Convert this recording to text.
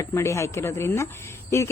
ಮಾಡಿ ಹಾಕಿರೋದ್ರಿಂದ ಇದಕ್ಕೆ.